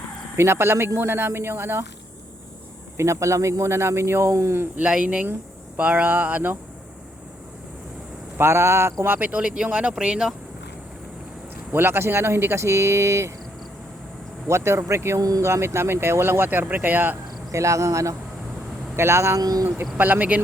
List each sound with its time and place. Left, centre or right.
0.3 s speech: right
3.0 s speech: right
4.8 s speech: centre
8.4 s speech: right
9.0 s speech: right
11.7 s speech: right
14.4 s speech: right
17.5 s speech: right
19.4 s speech: right
19.6 s speech: right